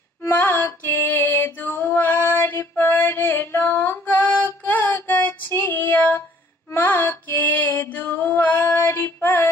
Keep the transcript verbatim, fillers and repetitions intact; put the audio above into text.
माँ के दुआर पर लौंगक गछिया, माँ के दुआर पर।